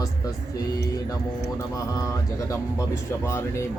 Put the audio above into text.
నమస్తస్యై నమో నమః. జగదంబ విశ్వపాలిని.